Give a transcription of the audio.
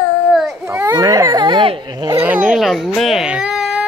ตกแน่เฮ้ยอันนี้หล่นแน่